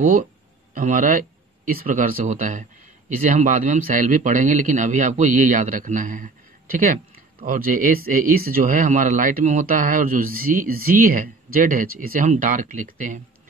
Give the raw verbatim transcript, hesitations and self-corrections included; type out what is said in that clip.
वो हमारा इस प्रकार से होता है। इसे हम बाद में हम सेल भी पढ़ेंगे, लेकिन अभी आपको ये याद रखना है, ठीक है। और जो एस इस जो है हमारा लाइट में होता है, और जो जी जी है जेड एच, इसे हम डार्क लिखते हैं।